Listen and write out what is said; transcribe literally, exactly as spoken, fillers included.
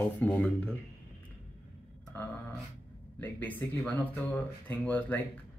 Moment there? Uh, like basically one of the thing was like.